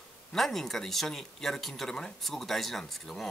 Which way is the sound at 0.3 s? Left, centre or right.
Centre.